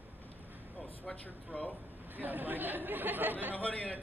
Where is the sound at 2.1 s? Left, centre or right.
Right.